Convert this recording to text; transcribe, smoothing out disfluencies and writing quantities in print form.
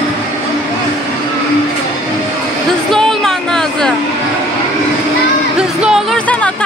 Hızlı olman lazım. Hızlı olursan.